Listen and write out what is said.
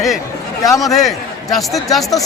आहे, त्यामध्ये जास्तीत जास्त.